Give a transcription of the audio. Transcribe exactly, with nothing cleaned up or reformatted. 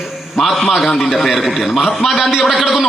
മഹാത്മാഗാന്ധിന്റെ പേരക്കുട്ടിയാണ്. മഹാത്മാഗാന്ധി എവിടെ കിടക്കുന്നു?